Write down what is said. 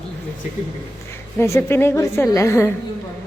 വിശപ്പിനെ കുറിച്ചല്ല.